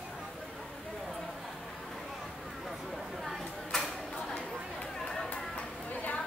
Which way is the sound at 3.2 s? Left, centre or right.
Centre.